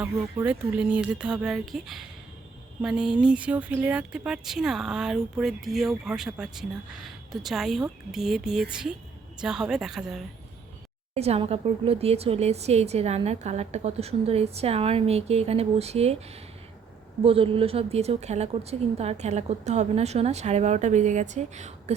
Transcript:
তাড়াহুড়ো করে তুলে নিয়ে যেতে হবে আর কি। মানে নিচেও ফেলে রাখতে পারছি না, আর উপরে দিয়েও ভরসা পাচ্ছি না। তো যাই হোক, দিয়ে দিয়েছি, যা হবে দেখা যাবে। এই জামা কাপড়গুলো দিয়ে চলে এসেছি। এই যে রান্নার কালারটা কত সুন্দর এসেছে। আমার মেয়েকে এখানে বসিয়ে বোতলগুলো সব দিয়েছে, ও খেলা করছে, কিন্তু আর খেলা করতে হবে না সোনা, 12:30 বেজে গেছে। ওকে।